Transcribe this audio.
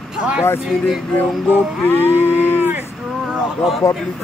Pass me the bongo, please. Wrap up the.